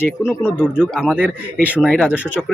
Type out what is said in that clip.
যে কোনো দুর্যোগ আমাদের এই সোনাই রাজস্ব চক্র।